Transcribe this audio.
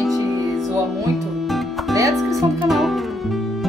Gente zoa muito, lê a descrição do canal.